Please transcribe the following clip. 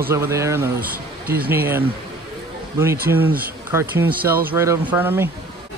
Over there, and those Disney and Looney Tunes cartoon cells right over in front of me.